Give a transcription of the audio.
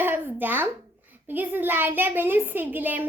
Özlem. Bugün sizlerle benim sevgilerimi